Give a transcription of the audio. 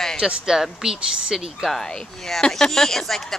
Just a beach city guy. Yeah, but he is like the